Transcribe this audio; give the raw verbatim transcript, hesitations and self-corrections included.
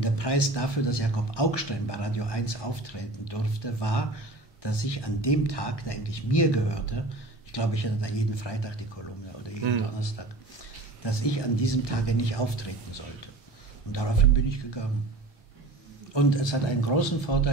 Der Preis dafür, dass Jakob Augstein bei Radio eins auftreten durfte, war, dass ich an dem Tag, der eigentlich mir gehörte, ich glaube, ich hatte da jeden Freitag die Kolumne oder jeden mhm. Donnerstag, dass ich an diesem Tage nicht auftreten sollte. Und daraufhin bin ich gegangen. Und es hat einen großen Vorteil.